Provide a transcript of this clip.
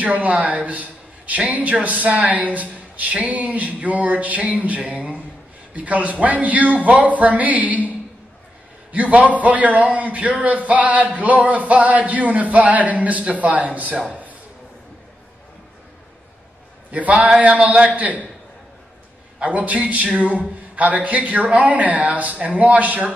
Your lives, change your signs, change your changing, because when you vote for me, you vote for your own purified, glorified, unified, and mystifying self. If I am elected, I will teach you how to kick your own ass and wash your